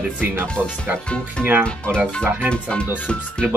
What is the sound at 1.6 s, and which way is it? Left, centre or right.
Speech, right.